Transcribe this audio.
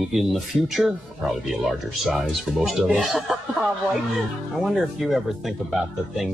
In the future, probably be a larger size for most of us. Probably. I wonder if you ever think about the thing.